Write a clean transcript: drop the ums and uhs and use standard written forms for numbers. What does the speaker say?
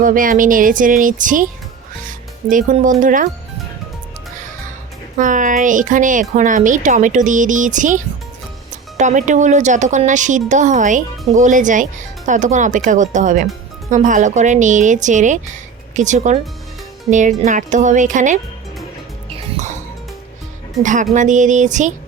ভাবে আমি নেড়ে চেড়ে নিচ্ছি, দেখুন বন্ধুরা। আর এখানে এখন আমি টমেটো দিয়ে দিয়েছি। টমেটোগুলো যতক্ষণ না সিদ্ধ হয়, গলে যায়, ততক্ষণ অপেক্ষা করতে হবে। ভালো করে নেড়ে চেড়ে কিছুক্ষণ নাড়তে হবে। এখানে ঢাকনা দিয়ে দিয়েছি।